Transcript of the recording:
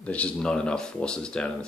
There's just not enough forces down in the